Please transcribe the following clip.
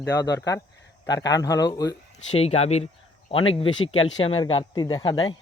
দেওয়া দরকার। তার কারণ হলো সেই গাভীর অনেক বেশি ক্যালসিয়ামের ঘাটতি দেখা দেয়।